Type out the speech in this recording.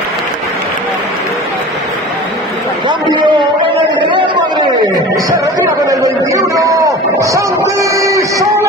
Cambio en el Real Madrid. Se retira con el 21, Santi Solano.